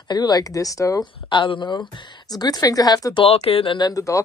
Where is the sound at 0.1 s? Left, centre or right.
Left.